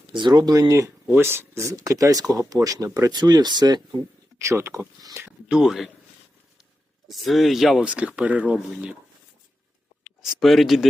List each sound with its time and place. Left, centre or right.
0.1 s speech: right
0.7 s speech: right
3.1 s speech: right
4.4 s speech: right
5.5 s speech: centre
7.1 s speech: centre
7.8 s speech: centre
10.0 s speech: centre